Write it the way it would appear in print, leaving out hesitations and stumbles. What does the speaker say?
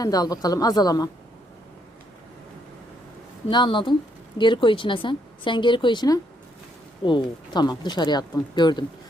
Sen de al bakalım, az al ama. Ne anladın? Geri koy içine sen. Sen geri koy içine. Oo, tamam, dışarıya attım. Gördüm.